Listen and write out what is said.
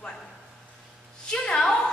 What? You know.